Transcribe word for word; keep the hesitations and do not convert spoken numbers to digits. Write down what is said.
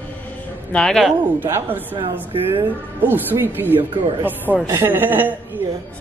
Now I got. Oh, that one smells good. Oh, sweet pea, of course. Of course. Yeah.